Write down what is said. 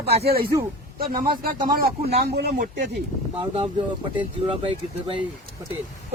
પાસે લઈશું. તો નમસ્કાર, તમારું આખું નામ બોલો મોટેથી. મારું નામ પટેલ જીવરામભાઈ ગિરધરભાઈ પટેલ.